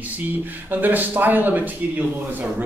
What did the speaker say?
BC, and they're a style of material known as a